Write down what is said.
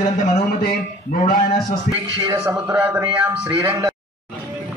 మనోమతే మృడాయన స్వస్తి క్షీర సముద్రాతనయాం శ్రీరంగ.